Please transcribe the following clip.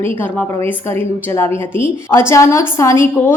ઘરમાં પ્રવેશ કરી લૂંટ ચલાવી હતી. અચાનક સ્થાનિકો.